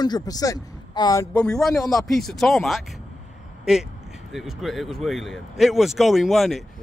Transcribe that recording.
100%. And when we ran it on that piece of tarmac, it was great. It was wheeling. It was going, weren't it?